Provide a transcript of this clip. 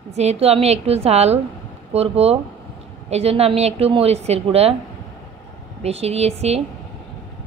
যেহেতু আমি একটু ঝাল করব, এই জন্য আমি একটু মরিচের গুঁড়া বেশি দিয়েছি।